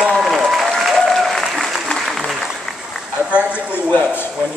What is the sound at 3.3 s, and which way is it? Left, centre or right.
Speech, right.